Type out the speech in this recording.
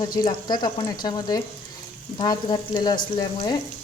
भजी लागतात. आपण याच्यामध्ये भात घातलेला असल्यामुळे.